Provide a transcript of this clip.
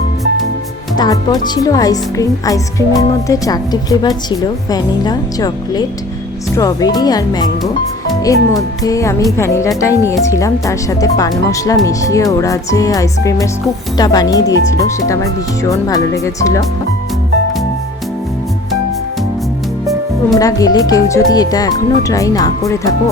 তারপর ছিল আইসক্রিম। আইসক্রিমের মধ্যে চারটে ফ্লেভার ছিল, vanilla, chocolate, strawberry আর ম্যাঙ্গো। এর মধ্যে আমি ভ্যানিলাটাই নিয়েছিলাম। তার সাথে পান মশলা মিশিয়ে ওরা যে আইসক্রিমের স্কুপটা বানিয়ে দিয়েছিল সেটা আমার ভীষণ ভালো লেগেছিল। তোমরা গেলে কেউ যদি এটা এখনও ট্রাই না করে থাকো,